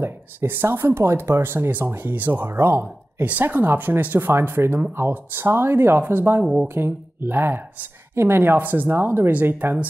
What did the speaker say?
The self-employed person is on his or her own. A second option is to find freedom outside the office by working less. In many offices now, there is a 10